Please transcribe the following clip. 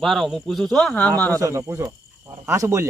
બારો હું પૂછું છું હો. હા, મારો પૂછો તો પૂછો. હા, શું બોલ.